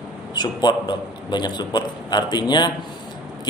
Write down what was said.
Support, Dok, banyak support. Artinya.